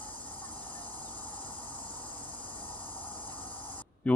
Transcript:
요.